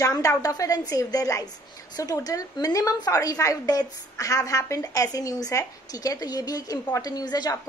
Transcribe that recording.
Jumped out of it and saved their lives. So total minimum 45 deaths have happened, ऐसे news है, ठीक है। तो ये भी एक इंपॉर्टेंट न्यूज है जो आपको।